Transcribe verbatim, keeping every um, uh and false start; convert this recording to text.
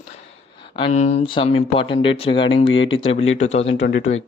And some important dates regarding V I T triple E two thousand twenty-two.